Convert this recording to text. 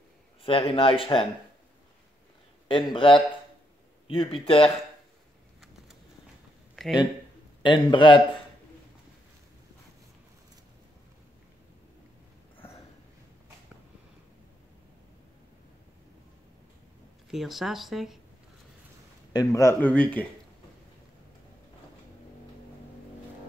Very nice hen. Inbred Jupiter. Inbred. 64. Inbred Louieke.